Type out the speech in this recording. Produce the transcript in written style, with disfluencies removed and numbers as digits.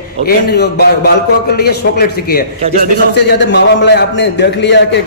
And बालकों के लिए चॉकलेट चिक्की है। इसमें सबसे ज्यादा मावा मलाई आपने देख लिया कि।